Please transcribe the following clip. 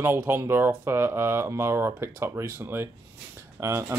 An old Honda off a mower I picked up recently, and